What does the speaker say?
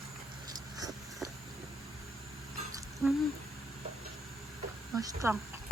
맛있다.